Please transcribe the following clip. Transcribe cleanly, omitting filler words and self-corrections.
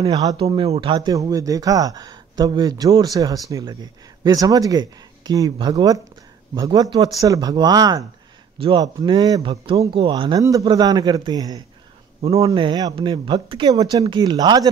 अपने हाथों में उठाते हुए देखा, तब वे जोर से हंसने लगे। वे समझ गए कि भगवत वत्सल भगवान जो अपने भक्तों को आनंद प्रदान करते हैं, उन्होंने अपने भक्त के वचन की लाज।